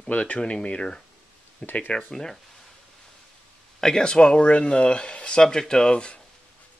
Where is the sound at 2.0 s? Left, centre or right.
Centre.